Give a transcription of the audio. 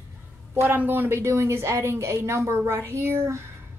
What I'm going to be doing is adding a number right here.